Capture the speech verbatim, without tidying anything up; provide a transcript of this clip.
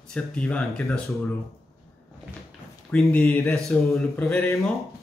Si attiva anche da solo. Quindi adesso lo proveremo.